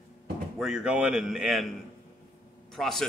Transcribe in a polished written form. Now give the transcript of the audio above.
where you're going and process.